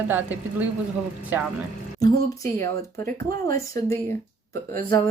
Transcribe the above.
Дати підливу з голубцями. Голубці я от переклала сюди, залила.